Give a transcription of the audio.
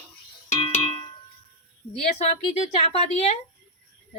দিয়ে সব কিছু চাপা দিয়ে।